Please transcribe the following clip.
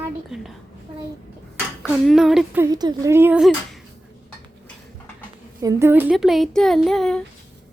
കണ്ടോ, കണ്ണാടി പ്ലേറ്റ് അല്ലേ അത്? എന്ത് വലിയ പ്ലേറ്റ് അല്ലേ?